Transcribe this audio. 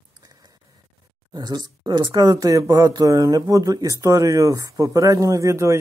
Розказувати я багато не буду. Історію в попередньому відео.